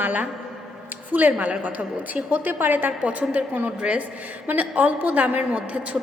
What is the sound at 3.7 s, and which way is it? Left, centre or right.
Speech, right.